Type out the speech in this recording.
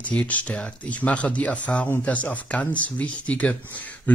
Stärkt. Ich mache die Erfahrung, dass auf ganz wichtige